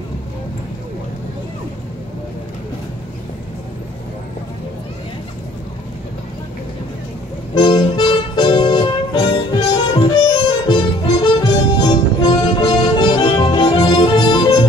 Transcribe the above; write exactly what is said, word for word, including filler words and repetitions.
(no speech)